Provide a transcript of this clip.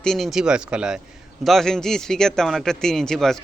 3 inch voice coil হয়। 10 ইঞ্চি speaker তেমন একটা 3 ইঞ্চি ভয়েস।